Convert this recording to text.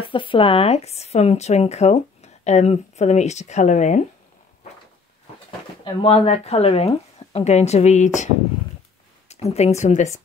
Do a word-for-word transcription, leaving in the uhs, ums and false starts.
The flags from Twinkl um, for them each to colour in. And while they're colouring, I'm going to read things from this.